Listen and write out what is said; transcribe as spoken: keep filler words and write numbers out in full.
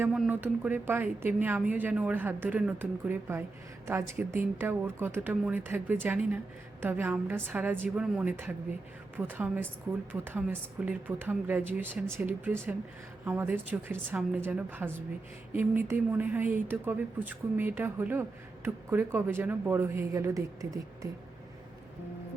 যেমন নতুন করে পাই, তেমনি আমিও যেন ওর হাত ধরে নতুন করে পাই। তো আজকের দিনটা ওর কতটা মনে থাকবে জানি না, তবে আমরা সারা জীবন মনে থাকবে। প্রথম স্কুল, প্রথম স্কুলের প্রথম গ্র্যাজুয়েশন সেলিব্রেশন আমাদের চোখের সামনে যেন ভাসবে। এমনিতেই মনে হয় এই তো কবে পুচকু মেয়েটা হলো, টুক করে কবে যেন বড় হয়ে গেল দেখতে দেখতে।